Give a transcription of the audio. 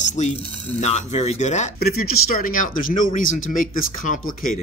Not very good at. But if you're just starting out, there's no reason to make this complicated.